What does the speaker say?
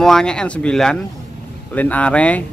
Semuanya N9, Line Array.